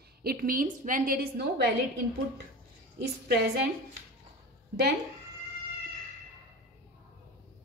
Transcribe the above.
It means when there is no valid input is present, then